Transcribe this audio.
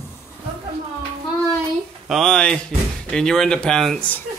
Welcome home. Hi. Hi, in your underpants.